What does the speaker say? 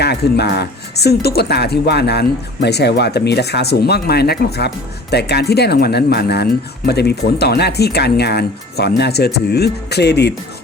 ขึ้นมา ซึ่งตุ๊กตาที่ว่านั้นไม่ใช่ว่าจะมีราคาสูงมากมายนักหรอกครับ แต่การที่ได้รางวัลนั้นมานั้น มันจะมีผลต่อหน้าที่การงาน ความน่าเชื่อถือ เครดิต